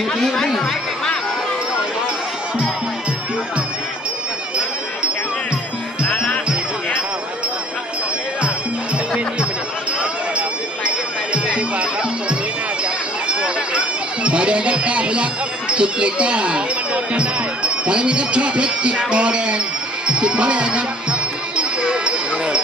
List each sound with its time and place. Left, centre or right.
11.4 s music: right
13.2 s a sound: right
14.3 s speech: right
20.1 s music: right